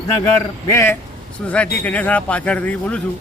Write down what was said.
નગર 2 society કન્યાશાળા પાછળથી બોલું છું.